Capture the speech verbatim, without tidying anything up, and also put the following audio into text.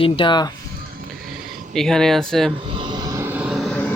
ইঞ্জিনটা এখানে আছে।